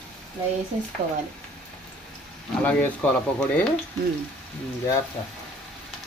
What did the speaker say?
ఇలా వేసేసుకోవాలి. అలాగే వేసుకోవాలా పకోడీ? జాగ్రత్త.